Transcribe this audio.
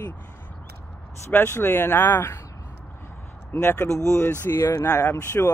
Especially in our neck of the woods here, and I'm sure